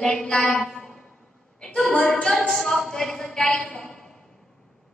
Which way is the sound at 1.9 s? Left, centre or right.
Centre.